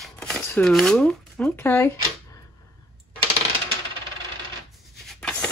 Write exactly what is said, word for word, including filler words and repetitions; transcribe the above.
Two, okay.